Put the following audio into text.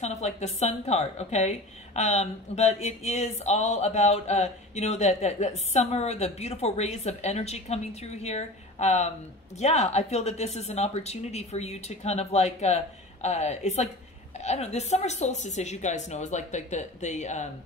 Kind of like the sun card, okay? But it is all about, you know, that summer, the beautiful rays of energy coming through here. Yeah, I feel that this is an opportunity for you to kind of like, it's like, I don't know, the summer solstice, as you guys know, is like the